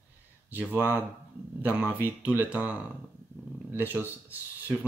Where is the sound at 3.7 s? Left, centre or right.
Right.